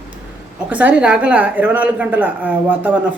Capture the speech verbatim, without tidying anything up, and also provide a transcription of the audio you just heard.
ఒకసారి రాగల ఇరవై నాలుగు గంటల ఆ, వాతావరణ.